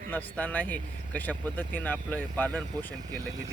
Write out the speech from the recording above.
नसतानाही कशा पद्धतीनं आपलं हे पालनपोषण केलं हे.